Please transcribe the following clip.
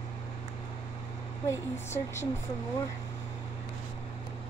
Wait, he's searching for more.